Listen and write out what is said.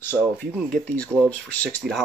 So if you can get these gloves for $60,